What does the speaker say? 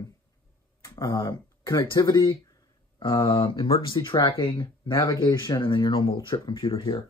Connectivity, emergency tracking, navigation, and then your normal trip computer here.